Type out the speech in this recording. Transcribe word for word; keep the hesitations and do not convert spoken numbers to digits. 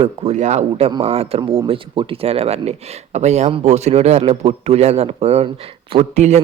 വെക്കൂല, ഉടൻ മാത്രം ബോംബ് വെച്ച് പൊട്ടിച്ചാനാണ് പറഞ്ഞത്. അപ്പോൾ ഞാൻ ബോസിനോട് പറഞ്ഞു പൊട്ടൂല എന്ന് പറഞ്ഞപ്പോൾ പൊട്ടിയില്ല.